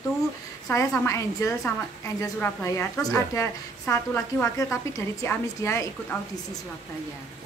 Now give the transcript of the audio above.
Itu saya sama Angel Surabaya. Terus ada satu lagi wakil tapi dari Ciamis, dia ikut audisi Surabaya.